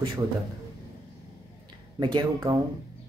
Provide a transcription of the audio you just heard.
खुश होता था। मैं कहूँ।